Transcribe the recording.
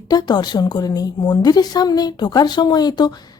দর্শন করে নিই। মন্দিরের সামনে ঢোকার সময় তো।